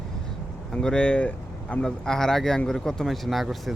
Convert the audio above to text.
আঙ্গরে আমরা আহার আগে আঙ্গরে কত মানুষ না করছে।